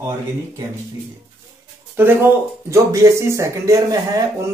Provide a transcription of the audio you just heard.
Organic chemistry के। तो देखो, जो BSc second year में है उन।